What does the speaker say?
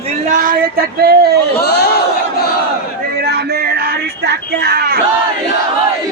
লিল্লাহি তাকবীর। তেরা মেরা রিশতা ক্যা।